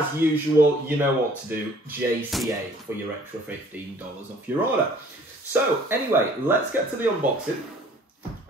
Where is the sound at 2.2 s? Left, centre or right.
Centre.